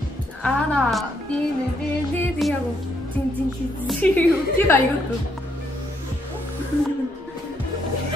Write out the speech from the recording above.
알아. 띠디디디디 하고 찐찐찐 웃기다 이것도.